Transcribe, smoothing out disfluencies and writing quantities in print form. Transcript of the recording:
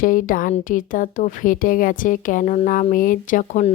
সেই ডান্টিটা তো ফেটে গেছে, কেননা মেয়ের যখন।